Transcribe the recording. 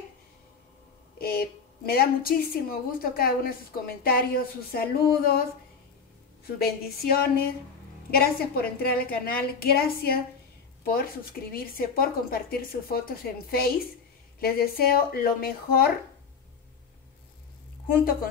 Me da muchísimo gusto cada uno de sus comentarios, sus saludos, sus bendiciones. Gracias por entrar al canal, gracias por suscribirse, por compartir sus fotos en Face. Les deseo lo mejor junto con